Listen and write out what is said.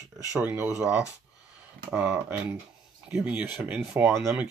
Showing those off and giving you some info on them in